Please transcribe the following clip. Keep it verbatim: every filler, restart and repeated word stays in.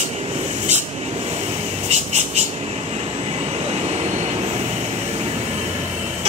(no speech)